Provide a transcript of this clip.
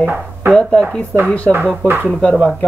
यह था कि सही शब्दों को चुनकर वाक्य।